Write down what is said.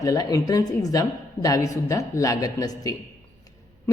आपल्याला entrance exam द्यावीसुद्धा लागत नसते.